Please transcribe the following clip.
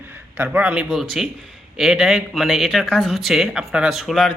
তারপর আমি বলছি এটাই মানে এটার কাজ হচ্ছে আপনারা সোলার।